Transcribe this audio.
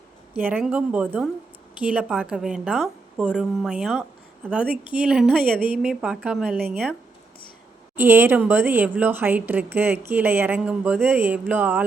இறங்கும் போதும் கீழே பார்க்க வேண்டாம், பொறுமையாக, அதாவது கீழேன்னா எதையுமே பார்க்காம இல்லைங்க. ஏறும்போது எவ்வளோ ஹைட் இருக்குது, கீழே இறங்கும்போது எவ்வளோ ஆழம்.